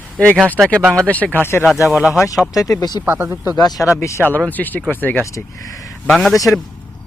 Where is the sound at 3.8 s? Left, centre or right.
Left.